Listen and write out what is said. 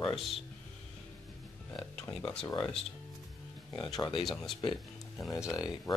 Roasts, about 20 bucks a roast. I'm going to try these on the spit, and there's a